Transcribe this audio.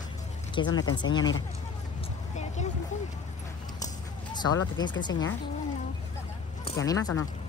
Aquí es donde te enseñan, mira. ¿Pero quién nos enseña? Solo te tienes que enseñar. Oh, no. ¿Te animas o no?